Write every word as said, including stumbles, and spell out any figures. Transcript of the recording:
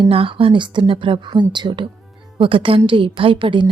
నిన్ను ఆహ్వానిస్తున్న ప్రభువుని చూడు. ఒక తండ్రి భయపడి.